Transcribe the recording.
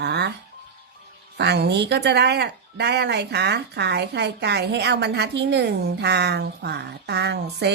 ฝั่งนี้ก็จะได้อะไรคะ ขายไข่ไก่ให้เอาบรรทัดที่1ทางขวาตั้งเส้